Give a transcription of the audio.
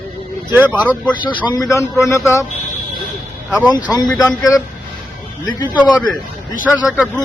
যে ভারতবর্ষের সংবিধান প্রণেতা এবং সংবিধানকে লিখিতভাবে বিশেষ একটা গুরুত্ব।